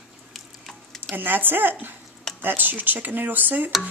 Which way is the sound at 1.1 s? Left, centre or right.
Right.